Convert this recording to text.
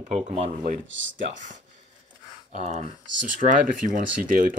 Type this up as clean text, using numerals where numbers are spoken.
Pokemon related stuff. Subscribe if you want to see daily